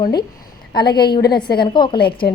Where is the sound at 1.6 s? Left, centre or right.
Centre.